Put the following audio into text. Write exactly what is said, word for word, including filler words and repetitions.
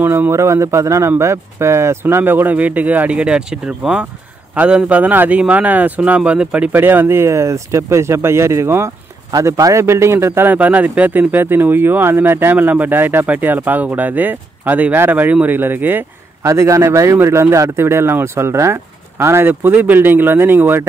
மூணு முறை வந்து பார்த்தோன்னா நம்ம இப்போ சுண்ணாம்பை கூட வீட்டுக்கு அடிக்கடி அடிச்சிட்டு இருப்போம். அது வந்து பார்த்தோன்னா அதிகமான சுண்ணாம்பு வந்து படிப்படியாக வந்து ஸ்டெப்பு ஸ்டெப்பாக ஏறி இருக்கும். அது பழைய பில்டிங்கிறதால பார்த்தோன்னா அது பேத்துன்னு பேத்துன்னு உய்யும். அந்த மாதிரி டைமில் நம்ம டேரெக்டாக பட்டி அதில் பார்க்கக்கூடாது. அதுக்கு வேறு வழிமுறைகள் இருக்குது. அதுக்கான வழிமுறைகள் வந்து அடுத்த வீடியோவில் நான் உங்களுக்கு சொல்கிறேன். ஆனால் இது புது பில்டிங்கில் வந்து நீங்கள் ஒரு